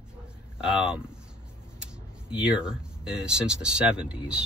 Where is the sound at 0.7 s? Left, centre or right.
Centre.